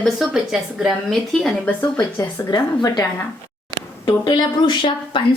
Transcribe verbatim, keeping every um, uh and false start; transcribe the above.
બસો પચાસ ગ્રામ મેથી અને બસો પચાસ ગ્રામ વટાણા. ટોટલ આપણું શાક પાંચસો.